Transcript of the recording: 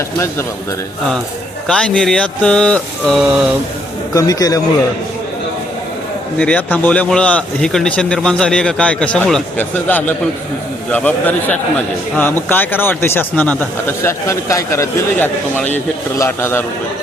शासनाची जबाबदारी आहे. हां. काय निर्यात कमी केल्यामुळं, निर्यात थांबवल्यामुळं ही कंडिशन निर्माण झाली आहे का काय, कशामुळं? कसं झालं पण जबाबदारी शासनाची आहे. हां, मग काय करावं वाटतं शासनानं आता? आता शासनाने काय करायचं, दिले की आता तुम्हाला एक हेक्टरला 8,000 रुपये.